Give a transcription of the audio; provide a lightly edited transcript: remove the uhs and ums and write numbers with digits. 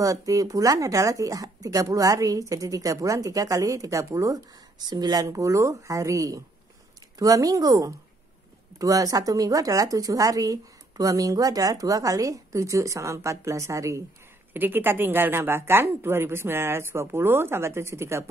Bulan adalah 30 hari. Jadi 3 bulan 3 kali 30, 90 hari. 2 minggu. 1 minggu adalah 7 hari. 2 minggu adalah 2 kali 7 sama 14 hari. Jadi kita tinggal nambahkan 2920 tambah 730.